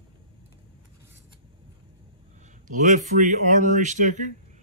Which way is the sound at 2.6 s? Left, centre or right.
Right.